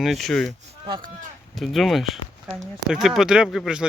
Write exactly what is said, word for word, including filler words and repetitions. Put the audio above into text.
Не чую. Пахнуть. Ти думаєш? Конечно. Так ти по тряпки прийшла?